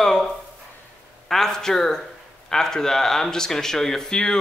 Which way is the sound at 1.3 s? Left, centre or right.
Centre.